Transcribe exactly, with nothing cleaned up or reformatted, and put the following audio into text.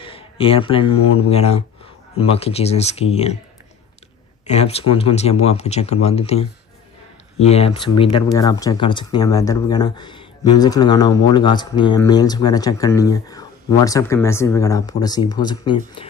Airplane mode वगैरह और बाकी चीज़ें इसकी हैं। ऐप्स कौन कौन सी हैं वो आपको चेक करवा देते हैं। ये ऐप्स वेदर वगैरह आप चेक कर सकते हैं, वेदर वगैरह, म्यूज़िक लगाना हो वो लगा सकते हैं, मेल्स वगैरह चेक करनी है, व्हाट्सएप के मैसेज वगैरह आपको रिसीव हो सकते हैं।